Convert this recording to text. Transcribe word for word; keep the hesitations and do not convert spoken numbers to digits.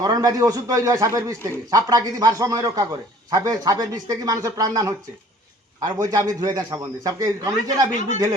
মরণব্যাধি ওষুধ তৈরি হয় সাপের বিষ থেকে। সাপ প্রাকৃতিক ভারসাম্য রক্ষা করে। সাপের সাপের বিষ থেকে মানুষের প্রাণদান হচ্ছে। আর বলছে আপনি ধুয়ে দেন সাবান দিয়ে। সাপকে কামড়েছে না বিষ বিষ ঢেলে।